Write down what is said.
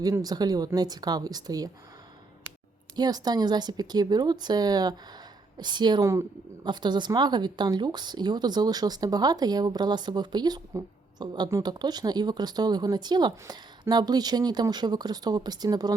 Він взагалі от не цікавий стає. І останній засіб, який я беру, це серум автозасмага від Tan Lux. Його тут залишилось небагато, я його брала з собою в поїздку, одну так точно, і використовувала його на тіло. На обличчя ні, тому що я використовую постійно.